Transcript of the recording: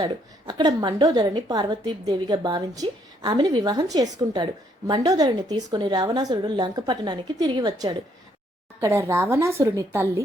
అక్కడ మండోదరిని పార్వతీదేవిగా భావించి ఆమెను వివాహం చేసుకుంటాడు. మండోదరిని తీసుకుని రావణాసురుడు లంక పట్టణానికి తిరిగి వచ్చాడు. అక్కడ రావణాసురుని తల్లి